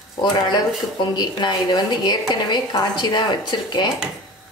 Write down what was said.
ஓரளவுக்கு பொங்கி, நான் இதை வந்து ஏற்கனவே காய்ச்சி தான் வச்சுருக்கேன்.